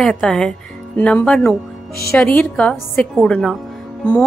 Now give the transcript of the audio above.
रहता है। नंबर 9, शरीर का सिकुड़ना।